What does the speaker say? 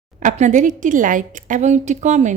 আপনাদের একটি লাইক এবং একটি কমেন্ট।